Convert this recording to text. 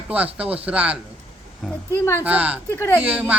8 वाजता वस्त्र आलं. तर ती माणसं तिकडे ती गेली.